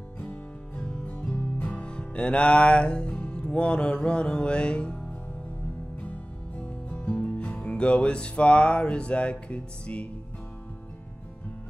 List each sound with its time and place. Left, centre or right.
0.2 s music: left
6.6 s music: centre